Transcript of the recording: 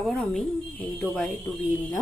আবার আমি এই ডোবায় ডুবিয়ে নিলাম।